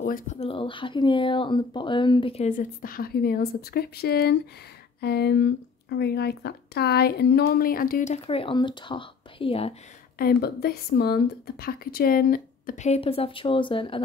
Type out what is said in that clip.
Always put the little Happy Meal on the bottom because it's the Happy Meal subscription. I really like that die, and normally I do decorate on the top here, but this month the packaging, the papers I've chosen are